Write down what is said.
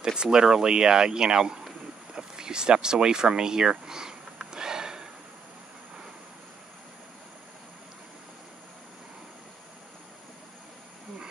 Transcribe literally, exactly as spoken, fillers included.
That's literally, uh, you know, a few steps away from me here.